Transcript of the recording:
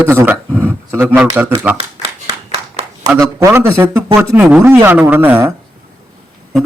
சொல்றேன், சிலருக்கு மேல கருத்து இருக்கலாம். அந்த குழந்தை செத்து போச்சுன்னு உறுதியான உடனே.